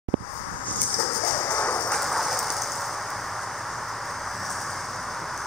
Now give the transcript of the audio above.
(no speech)